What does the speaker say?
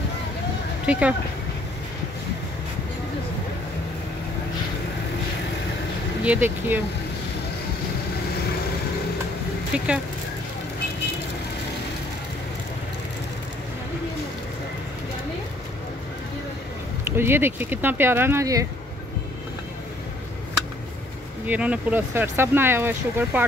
ठीक है। ये देखिए, ठीक है। और ये देखिए कितना प्यारा ना ये इन्होंने पूरा सेट सा बनाया हुआ है शुगर पार्ट।